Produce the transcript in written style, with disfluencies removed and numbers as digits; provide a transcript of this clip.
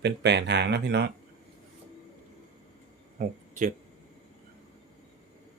เป็นแปดหางนะพี่น้อง 67